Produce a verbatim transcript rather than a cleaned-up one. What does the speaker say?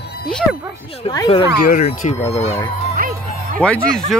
You should brush your You should put on lights off. deodorant too, by the way. I, I Why'd you zoom?